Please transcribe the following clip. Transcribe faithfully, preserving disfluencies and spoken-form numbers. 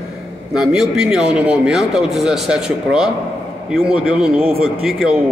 Na minha opinião, no momento, é o dezessete Pro e o modelo novo aqui, que é o